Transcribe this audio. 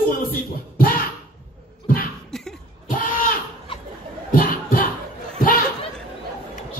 Kusitwa. Pa! Pa! Pa! Pa! Pa! Pa!